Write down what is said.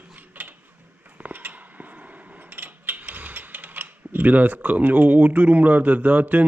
Biraz o durumlarda zaten.